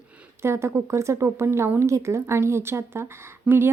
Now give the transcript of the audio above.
तर आता कुकरचं टोपण लावून घेतलं आणि ह्याची आता मीडियम.